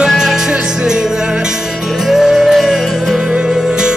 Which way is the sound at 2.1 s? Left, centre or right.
Centre.